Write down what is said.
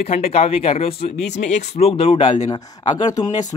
खंड काव्य कर रहे हो, बीच में एक श्लोक जरूर डाल देना। अगर तुमने